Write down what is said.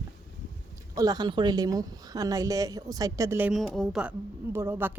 ওলাখান করিলিমু, আর নাইলে সাইডটা দিলাইমু, ও বড় বাকেট।